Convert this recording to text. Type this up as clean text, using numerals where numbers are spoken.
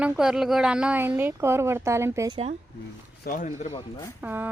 కూరలు కూడా అన్నం అయింది, కూర కూడా తాలింపేసా. సోహన్ నిద్రపోతుందా?